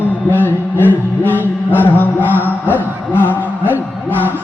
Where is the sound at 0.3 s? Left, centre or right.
Left.